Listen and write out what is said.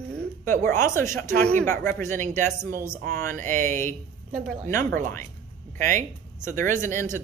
But we're also talking about representing decimals on a number line. Number line, okay? So there is an end to